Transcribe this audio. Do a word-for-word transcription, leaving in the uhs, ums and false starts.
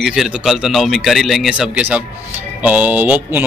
फिर तो कल तो नवमी कर ही लेंगे सबके सब। और वो।